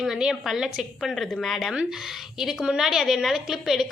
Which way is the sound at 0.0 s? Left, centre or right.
Centre.